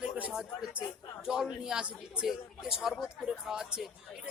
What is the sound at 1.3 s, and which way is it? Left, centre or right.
A man's voice, centre.